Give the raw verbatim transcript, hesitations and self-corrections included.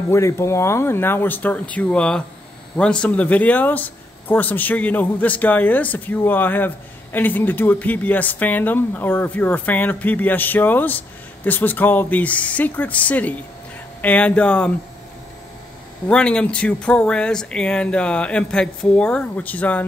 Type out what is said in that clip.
Where they belong, and now we're starting to uh, run some of the videos. Of course, I'm sure you know who this guy is if you uh, have anything to do with P B S fandom, or if you're a fan of P B S shows. This was called The Secret City, and um, running them to ProRes and uh, M P E G four, which is on.